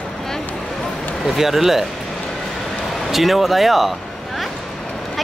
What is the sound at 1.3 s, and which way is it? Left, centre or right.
Speech, centre.